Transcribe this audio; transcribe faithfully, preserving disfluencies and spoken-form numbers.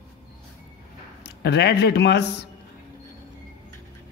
Red litmus.